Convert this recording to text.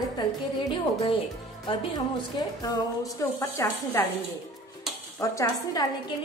तल के रेडी हो गए। अभी हम उसके ऊपर चाशनी डालेंगे और चाशनी डालने के लिए।